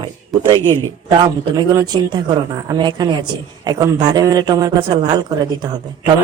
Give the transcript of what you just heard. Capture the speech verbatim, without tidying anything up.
কোথায় গেলি? টম, তুমি কোনো চিন্তা করো না, আমি এখানে আছি। এখন বাড়ি মেরে টমের পাছা লাল করে দিতে হবে। টমের।